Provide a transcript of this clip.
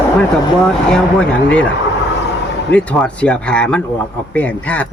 มันก็บ่แอวบ่หยังเด้ล่ะ เลยถอดเสื้อผ้ามันออกเอาแป้งทา